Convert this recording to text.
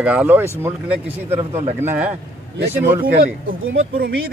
लगा लो, इस मुल्क ने किसी तरफ तो लगना है। इस मुल्क के लिए हुकूमत पर उम्मीद।